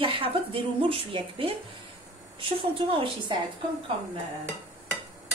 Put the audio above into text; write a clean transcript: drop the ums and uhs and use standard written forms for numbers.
حابط ديروا moule شوية كبير. شوفوا نتوما واش يساعدكم comme.